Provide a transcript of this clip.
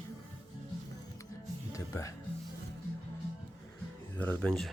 Itp. I zaraz będzie.